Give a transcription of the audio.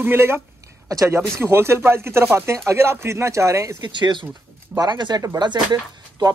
मिलेगा। अच्छा जी, अब इसकी होलसेल प्राइस की तरफ आते हैं। अगर आप खरीदना चाह रहे हैं इसके 6 सूट, 12 का सेट है, बड़ा सेट है, तो।